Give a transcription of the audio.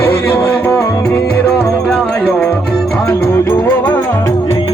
મીરો વ્યાયો હાલો જોવા.